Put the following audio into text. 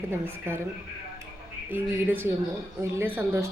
നമസ്കാരം. ഈ വീഡിയോ ചെയ്യുമ്പോൾ വലിയ സന്തോഷം.